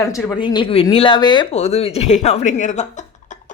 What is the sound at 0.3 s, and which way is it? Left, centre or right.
Speech, left.